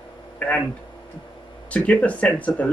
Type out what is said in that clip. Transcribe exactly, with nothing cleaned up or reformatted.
And to give a sense of the